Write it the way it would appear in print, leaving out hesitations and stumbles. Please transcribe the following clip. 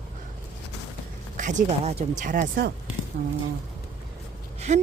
가지가 좀 자라서 한